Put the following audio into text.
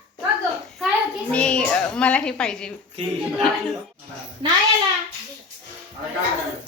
काय? मला हे पाहिजे. नाही आला.